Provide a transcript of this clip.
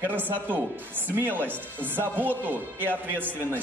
Красоту, смелость, заботу и ответственность.